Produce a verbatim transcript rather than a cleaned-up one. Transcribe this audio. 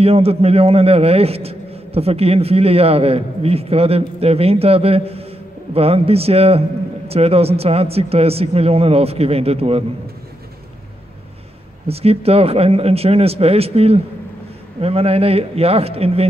vierhundert Millionen erreicht, da vergehen viele Jahre. Wie ich gerade erwähnt habe, waren bisher zweitausendzwanzig dreißig Millionen aufgewendet worden. Es gibt auch ein, ein schönes Beispiel, wenn man eine Yacht in